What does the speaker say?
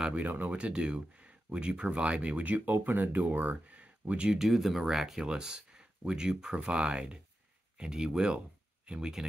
We don't know what to do. Would you provide me? Would you open a door? Would you do the miraculous? Would you provide? And he will. And we can